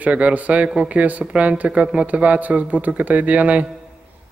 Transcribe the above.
Čia garsai kokie, supranti, kad motyvacijos būtų kitai dienai.